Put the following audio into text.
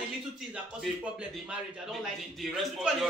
The little things that causes problem in marriage. I don't like it. The response.